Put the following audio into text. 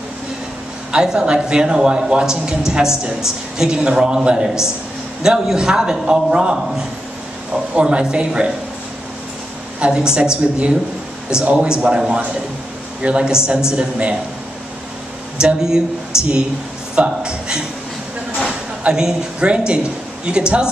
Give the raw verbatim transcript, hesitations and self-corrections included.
I felt like Vanna White watching contestants picking the wrong letters. No, you have it all wrong. Or, or my favorite, having sex with you is always what I wanted. You're like a sensitive man. W T fuck. I mean, granted, you could tell